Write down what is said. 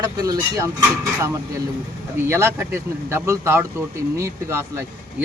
ఆడపిల్లలకి అంత శక్తి సామర్థ్యాలు లేవు. అది ఎలా కట్టేసింది, డబుల్ తాడుతోటి నీట్గా అసలు.